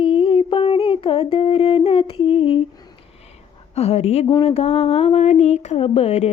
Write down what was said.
પણ કદર નથી, હરિગુણ ગાવાની ખબર.